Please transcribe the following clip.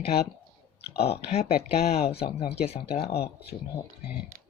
ครับ ออก 589 227 2ตัวล่างออก 06 นะฮะ